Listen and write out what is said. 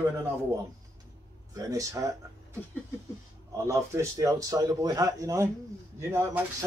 And another one. Venice hat. I love this, the old sailor boy hat, you know. You know, it makes sense.